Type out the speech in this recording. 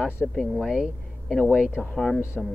Gossiping way, in a way to harm someone.